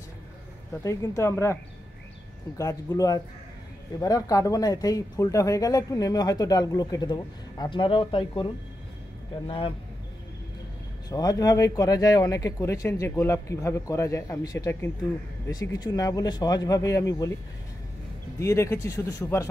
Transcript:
তাতেই কিন্তু আমরা গাছগুলো আর এবার আর কাটবো না, এতেই ফুলটা হয়ে গেলে একটু নেমে হয়তো ডালগুলো কেটে দেবো। আপনারাও তাই করুন, কেননা সহজভাবেই করা যায়। অনেকে করেছেন যে গোলাপ কিভাবে করা যায়, আমি সেটা কিন্তু বেশি কিছু না বলে সহজভাবেই আমি বলি। দিয়ে রেখেছি শুধু সুপার।